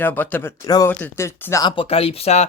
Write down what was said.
Robotyczna apokalipsa.